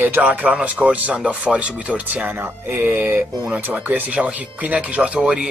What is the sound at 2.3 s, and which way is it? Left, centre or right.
Music, right.